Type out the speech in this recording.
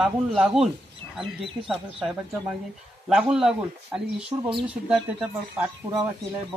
लागून लागून आम्ही जे के साहेबांच्या मागे लागून लागून आणि ईश्वर भाऊंनी सुद्धा त्याचा पाठपुरावा केला आहे.